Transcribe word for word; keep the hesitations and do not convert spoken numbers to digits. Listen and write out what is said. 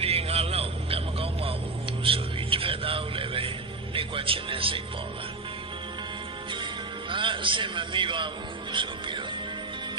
တွေငါတော့ကံမကောင်းပါဘူးဆိုပြီးတစ်ဖက်သားကိုလည်းပဲနှိပ်ကွပ်ချင်တဲ့စိတ်ပေါ်လာငါအဆင့်မမီပါဘူးဆိုပြီးတော့။